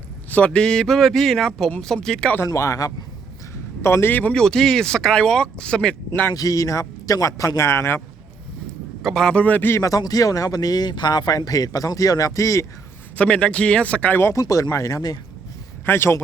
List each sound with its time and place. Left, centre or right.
0.3 s speech: left
0.6 s speech: centre
2.6 s speech: left
3.8 s a man's voice: left
4.1 s speech: left
4.4 s speech: centre
6.3 s speech: left
9.0 s a man's voice: centre
9.3 s speech: left
9.8 s speech: left
13.1 s speech: centre
14.3 s speech: left
15.9 s a man's voice: left